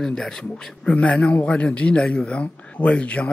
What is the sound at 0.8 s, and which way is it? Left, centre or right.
Speech, left.